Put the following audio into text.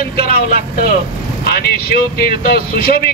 करावं लागतं आणि शिवतीर्थ सुशोभीकरण.